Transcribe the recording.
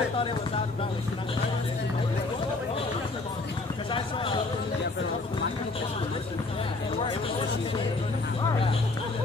I thought it was out of bounds. Because I saw.